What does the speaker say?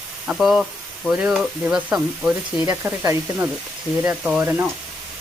അപ്പോൾ ഒരു ദിവസം ഒരു ചീരക്കറി കഴിക്കുന്നത്, ചീര തോരനോ.